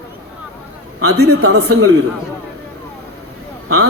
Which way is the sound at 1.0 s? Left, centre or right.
Right.